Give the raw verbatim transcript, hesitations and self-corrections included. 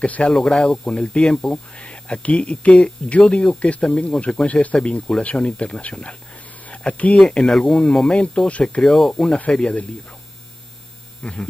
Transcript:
Que se ha logrado con el tiempo aquí y que yo digo que es también consecuencia de esta vinculación internacional. Aquí en algún momento se creó una feria del libro. Uh-huh.